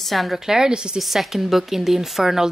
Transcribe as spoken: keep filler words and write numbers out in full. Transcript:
Cassandra Clare. This is the second book in the Infernal.